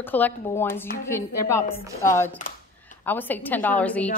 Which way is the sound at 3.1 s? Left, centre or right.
Centre.